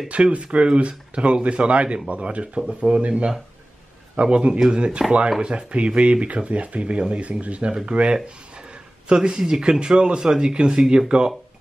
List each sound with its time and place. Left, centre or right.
0.1 s speech: right